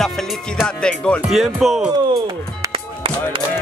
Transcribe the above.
La felicidad del gol. ¡Tiempo!